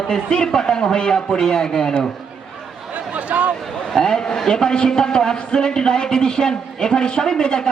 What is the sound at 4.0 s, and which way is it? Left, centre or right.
A man's voice, left.